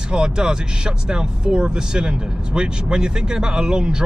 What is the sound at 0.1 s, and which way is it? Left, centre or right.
Speech, centre.